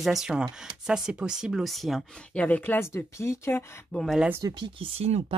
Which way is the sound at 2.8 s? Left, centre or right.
Left.